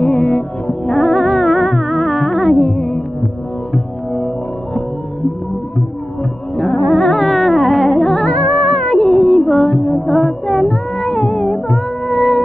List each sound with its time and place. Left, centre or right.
0.0 s music: centre
6.5 s music: centre
9.2 s music: centre
9.8 s music: left
10.0 s music: centre